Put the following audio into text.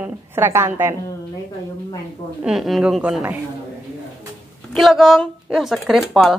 Serakanten. Lha kaya men kono. Heeh, nggon neh. Iki lho, Kong. Yo segere pol.